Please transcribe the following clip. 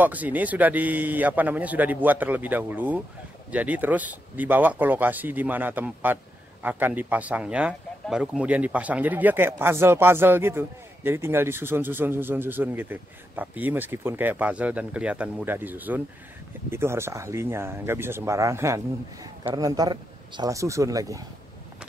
Ke sini sudah di apa namanya, sudah dibuat terlebih dahulu. Jadi terus dibawa ke lokasi di mana tempat akan dipasangnya, baru kemudian dipasang. Jadi dia kayak puzzle-puzzle gitu. Jadi tinggal disusun, susun, susun, susun gitu. Tapi meskipun kayak puzzle dan kelihatan mudah disusun, itu harus ahlinya, nggak bisa sembarangan. Karena ntar salah susun lagi.